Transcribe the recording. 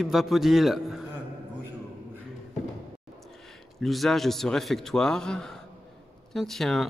Vapodil. Bonjour, bonjour. L'usage de ce réfectoire. Tiens, tiens,